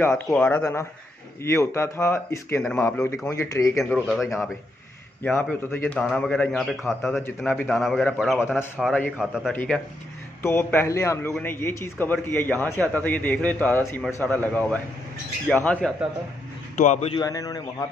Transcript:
रात को आ रहा था ना, ये होता था इसके अंदर, मैं आप लोग दिखाऊँ, ये ट्रे के अंदर होता था, यहाँ पे होता था। ये दाना वगैरह यहाँ पे खाता था, जितना भी दाना वगैरह पड़ा हुआ था ना सारा ये खाता था, ठीक है। तो पहले हम लोगों ने ये चीज़ कवर की है, यहाँ से आता था, ये देख रहे हो ताज़ा सीमेंट सारा लगा हुआ है, यहाँ से आता था। तो अब जो है ना इन्होंने वहाँ।